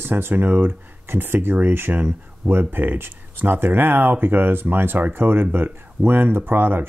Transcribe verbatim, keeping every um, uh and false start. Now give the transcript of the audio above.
SensorNode configuration web page. It's not there now because mine's hard-coded, but when the product